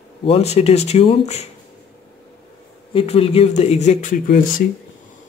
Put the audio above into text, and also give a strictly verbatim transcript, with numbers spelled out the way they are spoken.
Once it is tuned, it will give the exact frequency.